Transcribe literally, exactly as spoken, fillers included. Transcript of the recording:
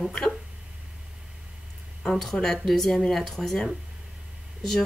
Boucle entre la deuxième et la troisième. Je